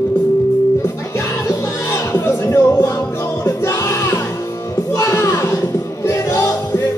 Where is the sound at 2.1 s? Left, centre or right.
Left.